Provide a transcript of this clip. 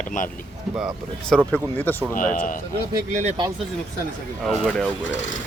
मारली. बापरे, सर्व फेकून इथं सोडून जायचं. सगळं फेकलेले, पावसाचे नुकसान आहे सगळं. अवघड आहे, अवघड आहे, अवघड आहे.